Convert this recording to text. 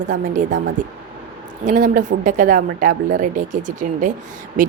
Comment ചെയ്താൽ മതി. അങ്ങനെ നമ്മുടെ ഫുഡൊക്കെ നമ്മുടെ ടേബിളിൽ റെഡിയാക്കി വെച്ചിട്ടുണ്ട്.